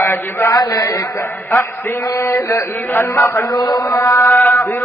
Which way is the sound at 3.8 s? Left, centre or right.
Left.